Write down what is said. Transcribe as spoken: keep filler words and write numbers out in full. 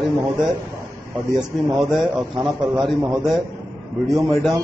महोदय और D S P महोदय और थाना प्रभारी महोदय, B D O madam.